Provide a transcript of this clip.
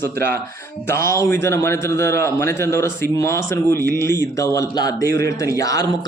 ಸ್ತೋತ್ರ. ದಾವೀದನ ಮನೆತನದವರ ಸಿಂಹಾಸನಗಳು ಇಲ್ಲಿ ಇದ್ದವಲ್ಲ. ದೇವ್ರು ಹೇಳ್ತಾನೆ, ಯಾರ ಮುಖ.